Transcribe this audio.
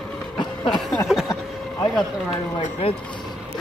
I got the right of way, bitch.